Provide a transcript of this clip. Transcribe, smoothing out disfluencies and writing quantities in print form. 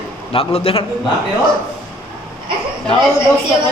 ડાકલો દેખાડ. બાપે હો.